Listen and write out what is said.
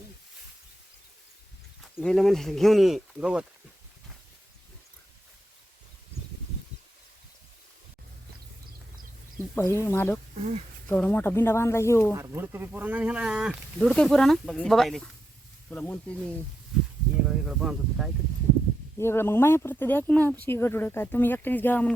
बैल म्हणजे घेऊन ये गवत. बाई मालक, केवढा मोठा बिंडा बांधला ह्यो. अरे धुडकं बी पुराणा नाही ह्याला. धुडके पुराणा. बाबा. बघ निघायले. तुला म्हणतोय मी वेगळं वेगळं बांधतो, काय करते? वेगळं मग मायापुरतं द्या की मायापाशी गटुडं. काय तुम्ही एकट्यानेच घ्यावा म्हणून.